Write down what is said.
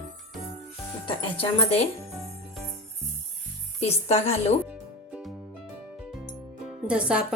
आता याच्यामध्ये पिस्ता घालू. जसं आपण.